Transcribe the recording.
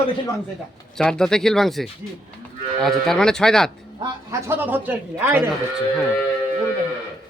খিল ভাঙছে এটা। চার দাঁতে খিল ভাঙছে। জি। আচ্ছা, তার মানে ছয় দাঁত। হ্যাঁ, ছ দাঁত হচ্ছে আর কি। ছয় দাঁত হচ্ছে, হ্যাঁ। গরু দেখেন।